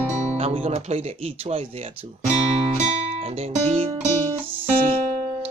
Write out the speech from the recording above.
And we're gonna play the E twice there too. And then D, D, C.